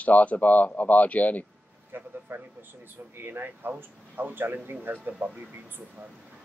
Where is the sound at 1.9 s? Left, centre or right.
Right.